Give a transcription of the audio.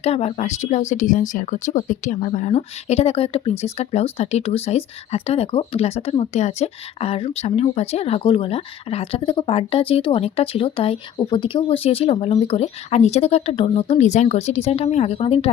আবার পাঁচটি ব্লাউজের ডিজাইন শেয়ার করছি, প্রত্যেকটি আমার বানানো। এটা দেখো একটা princess cut blouse, 32 size. হাতটা দেখো গ্লাস হাতার মধ্যে আছে, আর সামনে হুক আছে আর গোল গলা। আর হাতটাতে দেখো পাড়টা যেহেতু অনেকটা ছিল তাই উপর দিকেও বসিয়েছি লম্বালম্বি করে। আর নিচে দেখো একটা নতুন ডিজাইন করছি, ডিজাইনটা আমি আগে কোনোদিন ট্রাই।